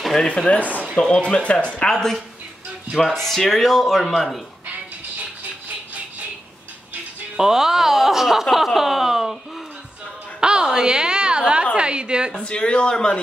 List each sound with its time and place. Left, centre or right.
0.2 s speech: centre
0.9 s speech: centre
2.9 s speech: centre
7.3 s speech: centre
10.4 s a sound: centre
12.4 s speech: centre